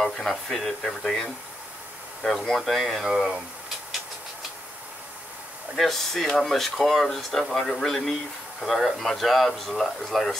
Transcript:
How can I fit everything in? That's one thing, and I guess see how much carbs and stuff I could really need, because I got my job is a lot. It's like a